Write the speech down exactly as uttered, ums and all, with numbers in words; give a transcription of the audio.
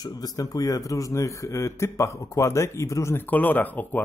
Występuje w różnych typach okładek i w różnych kolorach okładek.